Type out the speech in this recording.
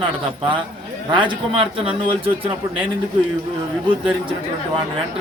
తప్ప రాజకుమార్తె నన్ను వలిచి వచ్చినప్పుడు నేను ఎందుకు విభూతి ధరించినటువంటి వాడిని వెంటనే.